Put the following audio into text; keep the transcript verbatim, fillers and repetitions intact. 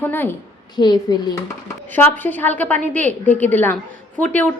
এখনই খেয়ে ফেলি। সবশেষ হালকা পানি দিয়ে ঢেকে দিলাম। ফুটে।